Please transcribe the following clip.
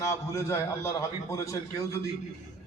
না ভুলে যায়। আল্লাহর হাবিব বলেছেন, কেউ যদি